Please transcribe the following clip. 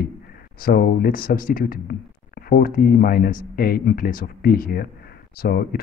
So let's substitute 40 minus a in place of b here. So it